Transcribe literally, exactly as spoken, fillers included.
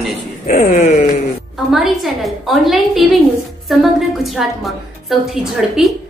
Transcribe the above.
છીએ. અમારી channel online TV news સમગ્ર ગુજરાતમાં સૌથી ઝડપી.